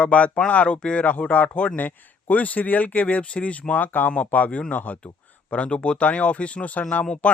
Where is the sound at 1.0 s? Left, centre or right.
Left.